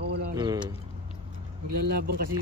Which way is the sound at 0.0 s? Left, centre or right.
Right.